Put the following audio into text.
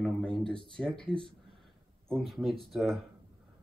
Phänomen des Zirkels und mit der